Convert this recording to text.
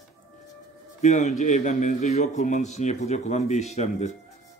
Bir an önce evlenmeniz ve yuva kurmanız için yapılacak olan bir işlemdir.